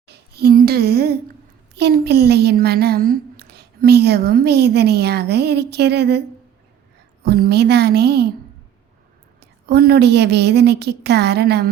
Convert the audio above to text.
இன்று என் பிள்ளையின் மனம் மிகவும் வேதனையாக இருக்கிறது. உண்மைதானே? உன்னுடைய வேதனைக்கு காரணம்.